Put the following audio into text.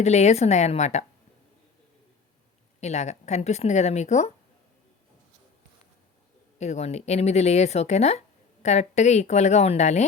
Layers ఉన్నాయన్నమాట. ఇలాగ కనిపిస్తుంది కదా మీకు. ఇదిగోండి 8 లేయర్స్, ఓకేనా? కరెక్ట్గా ఈక్వల్గా ఉండాలి.